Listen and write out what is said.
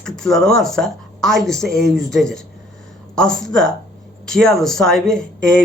Sıkıntıları varsa aynısı E100'dedir. Aslında Kia'nın sahibi.